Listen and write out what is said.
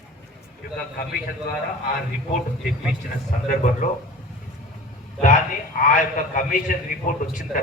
ఈ యొక్క కమిషన్ ద్వారా ఆ రిపోర్ట్ తెప్పించిన సందర్భంలో దాన్ని ఆ యొక్క కమిషన్ రిపోర్ట్ వచ్చిన తర్వాత.